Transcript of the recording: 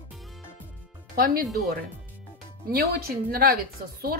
Помидоры. Мне очень нравится сорт.